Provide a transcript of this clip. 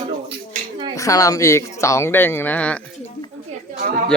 คารัมอีกสองเด้งนะฮะ สุดย